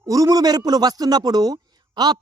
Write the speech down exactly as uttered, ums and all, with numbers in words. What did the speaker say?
ఉరుములు మెరుపులు వస్తున్నప్పుడు ఆ.